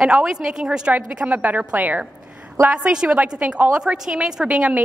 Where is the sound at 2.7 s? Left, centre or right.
Centre.